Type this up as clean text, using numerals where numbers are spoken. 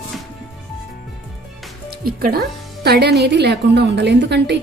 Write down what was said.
ఇక్కడ తడి అనేది లేకుండా ఉండాలి, ఎందుకంటే.